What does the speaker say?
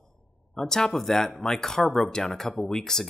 On top of that, my car broke down a couple weeks ago.